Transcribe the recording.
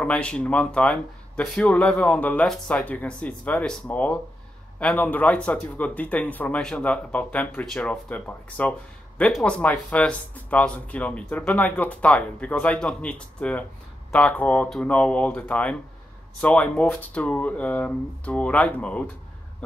Information one time. The fuel level on the left side, you can see it's very small, and on the right side you've got detailed information about temperature of the bike. So that was my first 1,000 kilometer, but I got tired because I don't need the tacho to know all the time. So I moved to ride mode.